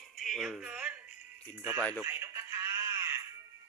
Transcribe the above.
เออ กินเข้าไปลูก ไข่นกกระทา